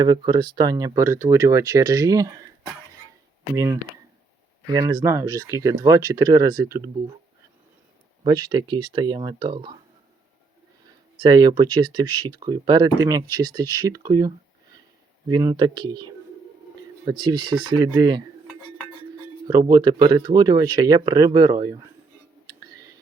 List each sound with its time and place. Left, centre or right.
0.0 s speech: centre
3.5 s speech: centre
8.2 s speech: centre
11.2 s speech: centre
19.5 s speech: centre
22.4 s whispering: centre